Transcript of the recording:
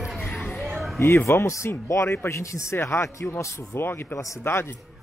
E vamos embora aí pra gente encerrar aqui o nosso vlog pela cidade.